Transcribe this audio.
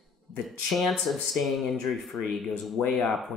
The chance of staying injury-free goes way up when